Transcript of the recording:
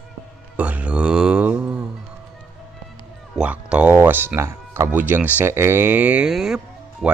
Euleuh. Waktos nah kabujeng seep.